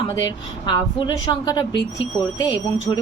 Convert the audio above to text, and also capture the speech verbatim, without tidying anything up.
আমাদের ফুলের সংখ্যাটা বৃদ্ধি করতে এবং ঝরে।